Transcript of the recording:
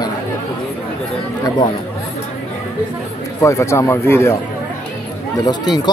È buono. Poi facciamo il video dello stinco.